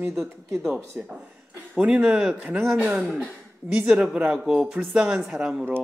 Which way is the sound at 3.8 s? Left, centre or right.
Centre.